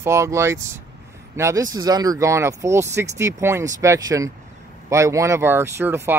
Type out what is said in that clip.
Fog lights. Now this has undergone a full 60-point inspection by one of our certified.